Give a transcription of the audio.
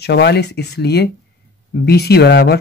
44, इसलिए BC बराबर।